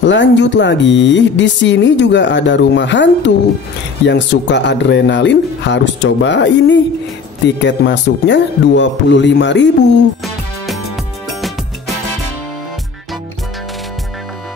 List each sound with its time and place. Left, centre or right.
0.0 s speech: left